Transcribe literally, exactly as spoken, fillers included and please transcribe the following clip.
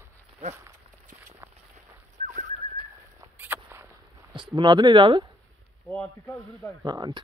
Bunun adı neydi abi? O antika, öbürü dayı. Ha, antika.